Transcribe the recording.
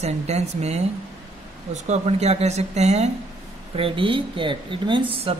Sentence में, उसको अपन क्या कह सकते हैं? Predicate. It means.